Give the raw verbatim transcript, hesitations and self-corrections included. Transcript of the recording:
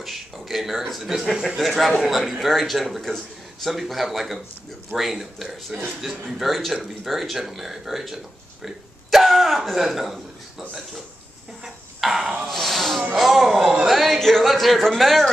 Okay, Mary, so just, just grab hold and be very gentle because some people have like a brain up there. So just, just be very gentle, be very gentle, Mary, very gentle. Very, ah! Love that joke. Ah. Oh, thank you. Let's hear it from Mary.